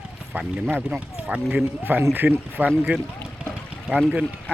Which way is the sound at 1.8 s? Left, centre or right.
Right.